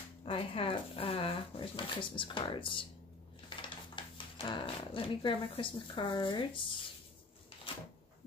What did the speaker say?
I have, where's my Christmas cards? Let me grab my Christmas cards.